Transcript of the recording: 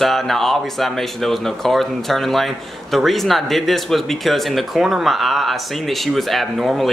Now obviously I made sure there was no cars in the turning lane. The reason I did this was because in the corner of my eye I seen that she was abnormally